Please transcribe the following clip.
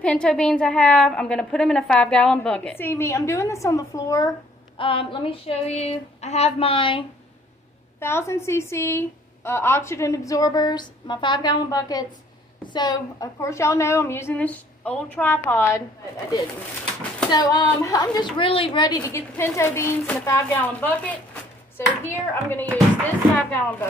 Pinto beans I have, I'm going to put them in a 5-gallon bucket. See me, I'm doing this on the floor. Let me show you. I have my 1000 cc oxygen absorbers, my 5-gallon buckets. So, of course, y'all know I'm using this old tripod, but I didn't. So, I'm just really ready to get the pinto beans in a 5-gallon bucket. So here, I'm going to use this 5-gallon bucket.